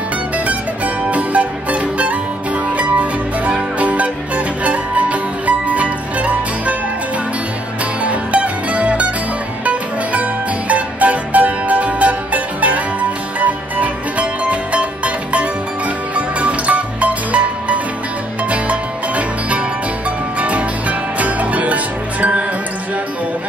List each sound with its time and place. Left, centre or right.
0.5 s music: right
8.0 s music: right
10.7 s music: right